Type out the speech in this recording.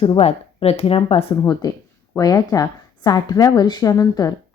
सुरुवात प्रथिनांपासून होते. वयाच्या 60व्या वर्षानंतर.